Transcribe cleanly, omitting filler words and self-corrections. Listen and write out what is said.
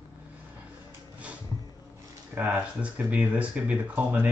Gosh, this could be the culmination.